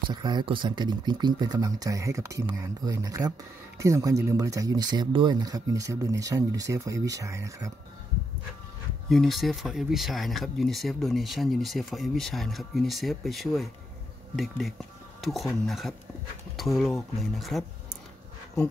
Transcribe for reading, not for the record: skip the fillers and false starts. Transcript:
Subscribe กดสั่นกระดิ่งปิ๊งๆเป็นกำลังใจให้กับทีมงานด้วยนะครับ ที่สำคัญอย่าลืมบริจาคยูนิเซฟด้วยนะครับ UNICEF Donation UNICEF for Every Child นะครับ UNICEF for Every Child นะครับ UNICEF Donation UNICEF for Every Child นะครับ UNICEF ไปช่วย เด็กๆทุกคนนะครับ ทั่วโลกเลยนะครับ